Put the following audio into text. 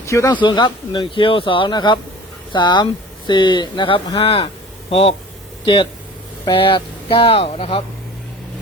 คิวตั้งศูนย์ครับ1คิว2นะครับ3 4นะครับ5 6 7 8 9นะครับ